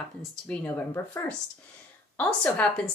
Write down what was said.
Happens to be November 1st. Also happens